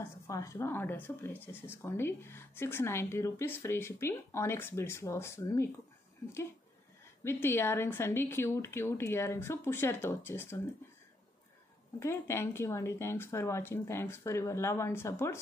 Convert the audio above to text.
ఫాస్ట్గా orders place చేసేసుకోండి. 690 rupees free shipping, onyx బీడ్స్లో వస్తుంది మీకు. Okay, with ear rings అండి, cute cute ear rings పుషర్తో వచ్చేస్తుంది. Okay, thank you అండి. Thanks for watching, thanks for your love and support.